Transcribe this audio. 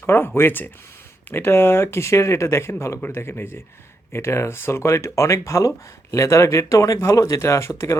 করা হয়েছে। এটা কিসের, এটা দেখেন, ভালো করে দেখেন। এই যে এটা সোল কোয়ালিটি অনেক ভালো, লেদারের গ্রেডটা অনেক ভালো, যেটা সত্যিকার।